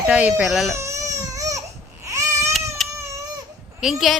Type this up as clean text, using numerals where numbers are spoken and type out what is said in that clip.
ఈ పిల్లలు ఇంకేం.